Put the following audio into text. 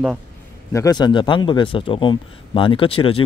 그래서 이제 방법에서 조금 많이 거칠어지고.